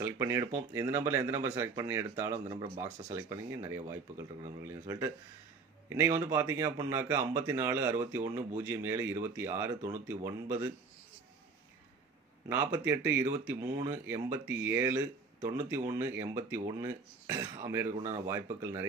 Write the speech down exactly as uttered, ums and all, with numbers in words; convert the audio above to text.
Select பண்ணி எடுப்போம். எந்த நம்பரில் எந்த நம்பர் செலக்ட் பண்ணி எடுத்தாலும் அந்த நம்பர் பாக்ஸை செலக்ட் பண்ணிங்க, நிறைய வாய்ப்புகள் இருக்கு நண்பர்களேன்னு சொல்லிட்டு இன்றைக்கி வந்து பார்த்தீங்க அப்படின்னாக்கா ஐம்பத்தி நாலு அறுபத்தி ஒன்று பூஜ்ஜியம் ஏழு இருபத்தி ஆறு தொண்ணூற்றி ஒன்பது நாற்பத்தி எட்டு இருபத்தி மூணு எண்பத்தி ஏழு தொண்ணூற்றி ஒன்று எண்பத்தி ஒன்று அமையிறதுக்கு உண்டான வாய்ப்புகள் நிறைய.